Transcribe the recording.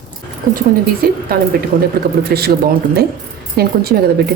కొంచెం కొంచెం తీసి తాలింపు పెట్టుకోండి, ఎప్పటికప్పుడు ఫ్రెష్గా బాగుంటుంది. నేను కొంచెమే కదా పెట్టి.